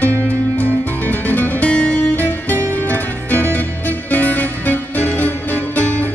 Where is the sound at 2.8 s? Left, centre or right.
Left.